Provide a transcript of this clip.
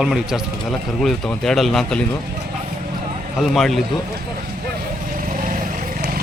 ಮಾಡಿ ವಿಚಾರಿಸ್ಬೇಕು. ಎಲ್ಲ ಕರುಗಳು ಇರ್ತಾವಂತ, ಎರಡಲ್ಲಿ ನಾಲ್ಕಲ್ಲಿಂದು ಹಲ್ಲು ಮಾಡಲಿದ್ದು.